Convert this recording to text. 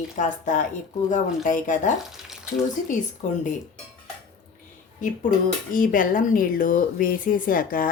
కాస్త ఎక్కువగా ఉంటాయి కదా, చూసి తీసుకోండి. ఇప్పుడు ఈ బెల్లం నీళ్ళు వేసేసాక.